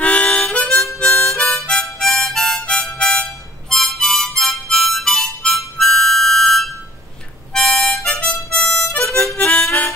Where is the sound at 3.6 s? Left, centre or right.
Centre.